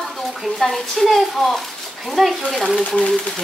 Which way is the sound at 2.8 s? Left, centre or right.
Left.